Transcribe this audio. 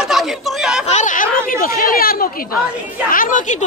დაგიმტვრია ეხლა. არა, არ მოკიდო, ხელი არ მოკიდო. არ მოკიდო.